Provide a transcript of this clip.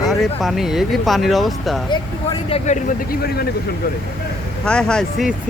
আরে পানি, এ কি পানির অবস্থা! একটু পরেই দেখবে এটির মধ্যে কি পরিমাণে গোসল করে। হায় হায়, সি সি।